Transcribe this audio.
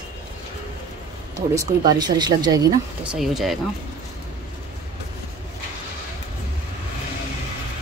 थोड़ी इसको भी बारिश वारिश लग जाएगी ना तो सही हो जाएगा।